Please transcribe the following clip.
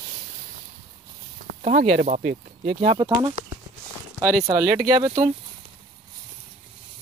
कहाँ गया रे बाप? एक यहाँ पे था ना। अरे साला लेट गया बे तुम।